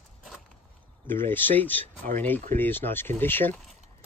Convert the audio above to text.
The rear seats are in equally as nice condition.